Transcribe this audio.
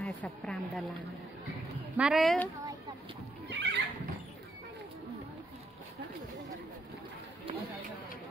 45ដុល្លារម៉ារើ។